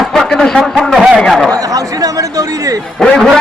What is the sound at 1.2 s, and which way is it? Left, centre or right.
Speech, centre.